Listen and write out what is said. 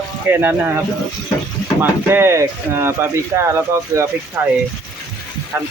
แค่นั้นนะครับ หมักแค่ปาปริก้าแล้วก็เกลือพริกไทย ขั้น